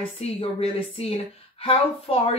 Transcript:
I see you're really seeing how far.